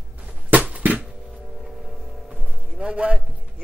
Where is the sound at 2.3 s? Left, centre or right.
Centre.